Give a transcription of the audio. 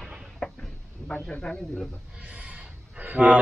Pancen ndi lho, Pak?